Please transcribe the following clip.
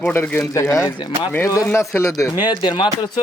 বোর্ডের গেঞ্জি, হ্যাঁ, মেয়েদের না ছেলেদের? মেয়েদের, মাত্র।